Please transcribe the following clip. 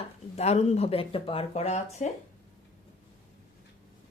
দারুণভাবে একটা পার করা আছে।